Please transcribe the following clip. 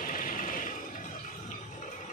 (no speech)